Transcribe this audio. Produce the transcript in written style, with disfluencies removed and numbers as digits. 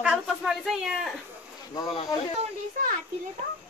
कालो चस्माले चाहिँ यहाँ। हात्तीले त।